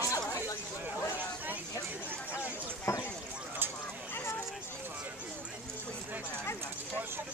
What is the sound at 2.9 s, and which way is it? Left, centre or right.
Speech, left.